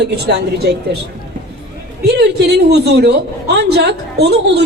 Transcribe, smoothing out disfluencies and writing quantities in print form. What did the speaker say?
Güçlendirecektir. Bir ülkenin huzuru ancak onu